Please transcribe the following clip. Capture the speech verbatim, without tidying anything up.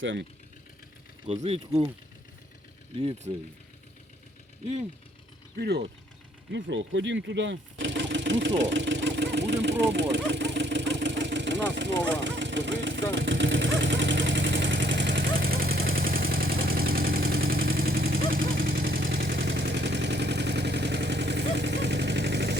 Козичку і цей. І вперед. Ну що, ходім туди. Ну що, будемо пробувати. У нас нова козичка.